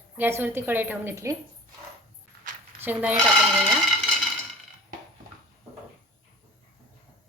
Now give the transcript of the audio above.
गॅसवरती कढई ठेवून घेतली. शेंगदाणे टाकून घेऊया.